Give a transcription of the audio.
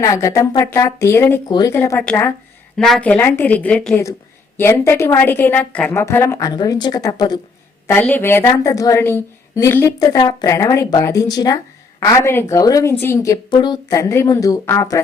నా గతం పట్ల, తీరని కోరికల పట్ల నాకెలాంటి రిగ్రెట్ లేదు. ఎంతటి వాడికైనా కర్మఫలం అనుభవించక తప్పదు. తల్లి వేదాంత ధోరణి, నిర్లిప్తత ప్రణవని బాధించినా ఆమెను గౌరవించి ఇంకెప్పుడూ తండ్రి ముందు ఆ